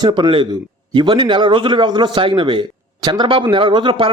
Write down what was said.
పనిలేదు. ఇవన్నీ నెల రోజుల వ్యవధిలో సాగినవే. చంద్రబాబు నెల రోజుల పాలన.